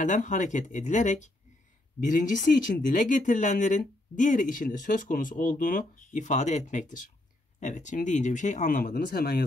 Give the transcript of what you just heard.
Hareket edilerek birincisi için dile getirilenlerin diğeri için de söz konusu olduğunu ifade etmektir. Evet, şimdi deyince bir şey anlamadınız. Hemen yazalım.